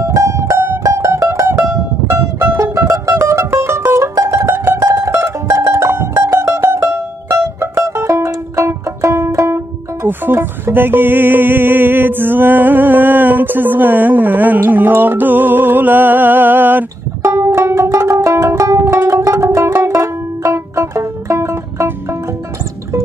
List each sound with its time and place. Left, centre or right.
0.0 s music: right
4.4 s music: right
4.7 s mandolin: right
10.0 s music: right